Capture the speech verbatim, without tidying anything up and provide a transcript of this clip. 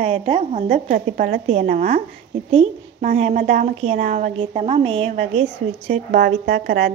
අයට හොඳ ප්‍රතිඵල තියෙනවා. ඉතින් මං හැමදාම කියනවා වගේ තමයි මේ වගේ ස්විච් එක භාවිතා කරද්දී.